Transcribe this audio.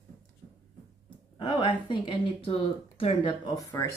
Oh, I think I need to turn that off first.